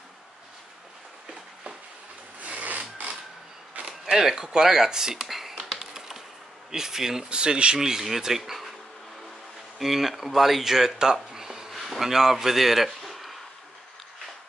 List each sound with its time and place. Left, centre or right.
2.4 s filing: right
4.0 s speech: centre
5.8 s typing: centre
6.7 s speech: centre
7.2 s speech: right
7.8 s speech: centre
9.8 s speech: centre
11.3 s a sound: centre
11.7 s speech: centre